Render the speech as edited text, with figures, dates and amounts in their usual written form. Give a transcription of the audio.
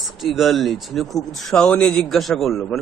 Eagerly, Jhinu খুব উৎসাহ নিয়ে জিজ্ঞাসা করলো, মানে।